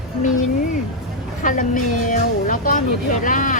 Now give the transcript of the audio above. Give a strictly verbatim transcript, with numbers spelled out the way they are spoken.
มิ้นท์คาราเมล แล้วก็นูเทลล่า